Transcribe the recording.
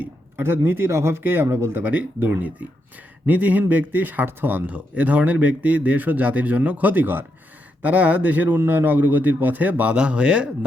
অর্থাৎ নীতির অভাবকেই আমরা বলতে পারি দুর্নীতি। নীতিহীন ব্যক্তি স্বার্থ অন্ধ। এ ধরনের ব্যক্তি দেশ ও জাতির জন্য ক্ষতিকর। তারা দেশের উন্নয়ন অগ্রগতির পথে বাধা হয়ে।